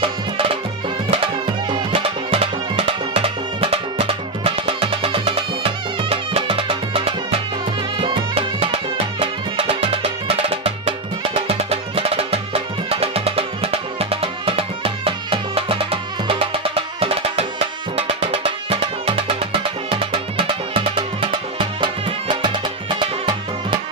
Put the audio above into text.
(no speech)